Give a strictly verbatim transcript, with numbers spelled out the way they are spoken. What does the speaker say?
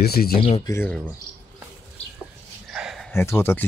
Без единого перерыва. Это вот отлично.